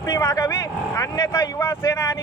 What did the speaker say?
मागावी, अन्यथा युवा सेना आणि